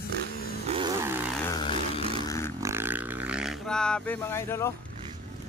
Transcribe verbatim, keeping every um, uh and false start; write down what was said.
Grabe mga idol oh.